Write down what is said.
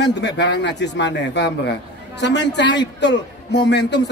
Demek barang najis maneh, paham ora? Sampean cari betul momentum.